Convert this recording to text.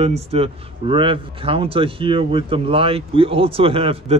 The rev counter here with them light. We also have the